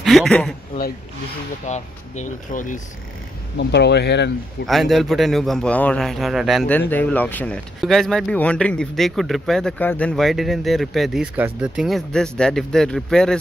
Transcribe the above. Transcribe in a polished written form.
No, bro. Like this is the car. They will throw this bumper over here and put And they'll put a new bumper. All right, all right. And then they will auction it. You guys might be wondering, if they could repair the car, then why didn't they repair these cars? The thing is this, that if the repair is